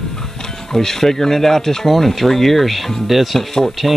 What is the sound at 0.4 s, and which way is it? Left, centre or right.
Speech, centre.